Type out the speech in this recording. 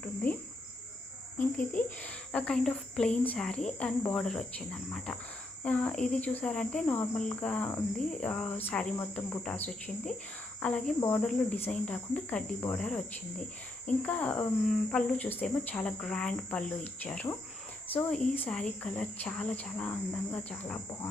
ఉంటుంది. ఇంక ఇది kind of plain sari and border వచ్చిందనమాట. ఇది చూసారంటే నార్మల్గా ఉంది, శారీ మొత్తం బుటాస్ వచ్చింది. అలాగే బార్డర్లో డిజైన్ రాకుండా కడ్డీ బార్డర్ వచ్చింది. ఇంకా పళ్ళు చూస్తే ఏమో చాలా గ్రాండ్ పళ్ళు ఇచ్చారు. సో ఈ శారీ కలర్ చాలా చాలా అందంగా చాలా బాగుంది.